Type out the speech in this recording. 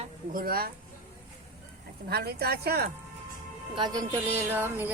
ঘোরা। আচ্ছা, ভালোই তো আছো? গাজন চলে এলো।